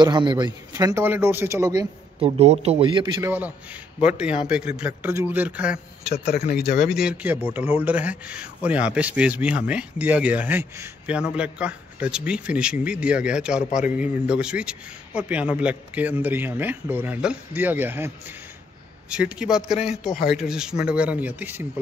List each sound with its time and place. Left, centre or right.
0.0 s a man's voice: centre
3.3 s a man's voice: centre
6.0 s a man's voice: left
6.9 s a man's voice: centre